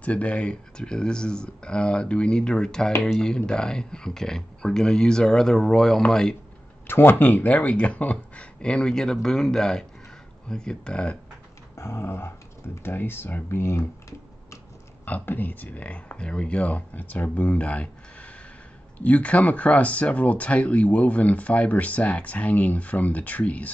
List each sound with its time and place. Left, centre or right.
0.0 s speech: left
6.9 s speech: left
11.7 s speech: left
15.0 s speech: left